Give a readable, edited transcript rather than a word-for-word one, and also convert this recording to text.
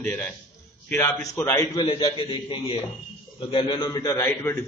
दे रहा है। फिर आप इसको राइट में ले जाके देखेंगे तो गैल्वेनोमीटर राइट में।